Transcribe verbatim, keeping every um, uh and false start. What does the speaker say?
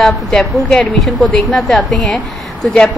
आप जयपुर के एडमिशन को देखना चाहते हैं तो जयपुर।